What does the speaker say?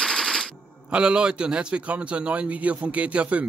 Hallo Leute und herzlich willkommen zu einem neuen Video von GTA 5.